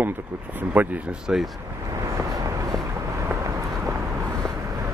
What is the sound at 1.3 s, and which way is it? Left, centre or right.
Speech, centre.